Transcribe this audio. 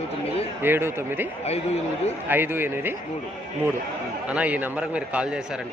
9 79 58 58 3. 3. అన్న, ఈ నెంబర్కి మీరు కాల్ చేశారంటే.